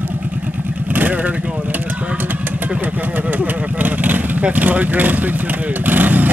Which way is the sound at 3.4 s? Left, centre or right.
Right.